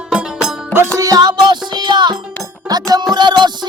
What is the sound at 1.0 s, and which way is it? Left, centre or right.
Music, right.